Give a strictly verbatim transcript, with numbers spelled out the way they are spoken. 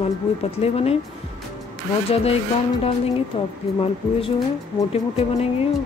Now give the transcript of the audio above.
मालपुए पतले बने। बहुत ज़्यादा एक बार में डाल देंगे तो आपके मालपुए जो है मोटे मोटे बनेंगे।